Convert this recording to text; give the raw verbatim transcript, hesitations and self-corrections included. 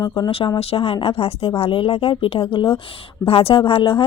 কোনো সমস্যা হয় না, ভাজতে ভালোই লাগে আর পিঠাগুলো ভাজা ভালো হয়।